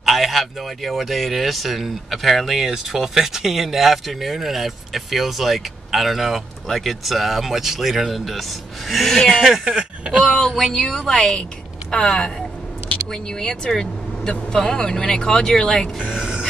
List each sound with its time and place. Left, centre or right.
0.0 s speech: centre
9.3 s speech: centre
9.8 s a sound: centre
10.2 s a woman's voice: centre
16.0 s speech: centre